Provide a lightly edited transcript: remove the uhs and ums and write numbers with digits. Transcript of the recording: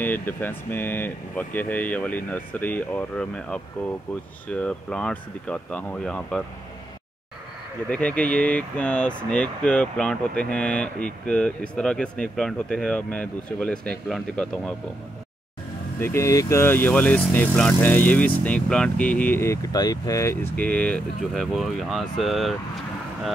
Defence में वाक़ है ये वाली नर्सरी और मैं आपको कुछ प्लांट्स दिखाता हूँ यहाँ पर। ये देखें कि ये एक स्नेक प्लांट होते हैं, एक इस तरह के स्नेक प्लांट होते हैं। अब मैं दूसरे वाले स्नेक प्लांट दिखाता हूँ आपको। देखें एक ये वाले स्नेक प्लांट हैं, ये भी स्नेक प्लांट की ही एक टाइप है। इसके जो है वो यहाँ से।